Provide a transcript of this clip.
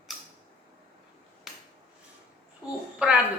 சூப்பராக இருக்குது.